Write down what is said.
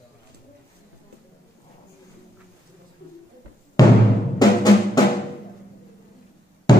(no speech)